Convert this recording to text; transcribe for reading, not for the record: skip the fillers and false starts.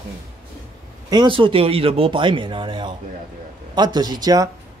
欸，说对，伊就无白棉啊咧吼。对啊对啊对啊。啊，就是遮。